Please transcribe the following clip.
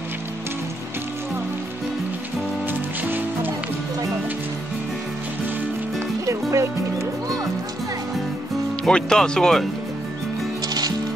これを行ってみる？お、いった、すごい。